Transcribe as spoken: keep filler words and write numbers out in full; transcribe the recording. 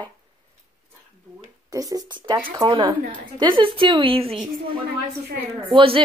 Is that a boy? This is that's, that's Kona. Kona. This is too easy. She's one of my best friends. Was it?